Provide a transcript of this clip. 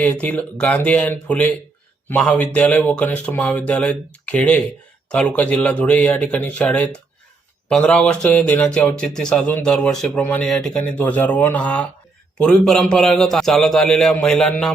येथील गांधी अँड फुले महाविद्यालय व कनिष्ठ महाविद्यालय, खेडे, तालुका जिल्हा धुळे या ठिकाणी शाळेत 15 ऑगस्ट दिनाचे औचित्य साधून दरवर्षीप्रमाणे या ठिकाणी ध्वजारोहण हा पूर्वी परंपरागत चालत आलेल्या महिलांना.